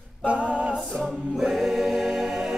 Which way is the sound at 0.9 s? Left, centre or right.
Centre.